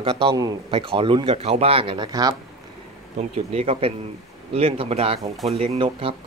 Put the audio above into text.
ก็ต้องไปขอลุ้นกับเขาบ้างนะครับ ตรงจุดนี้ก็เป็นเรื่องธรรมดาของคนเลี้ยงนกครับ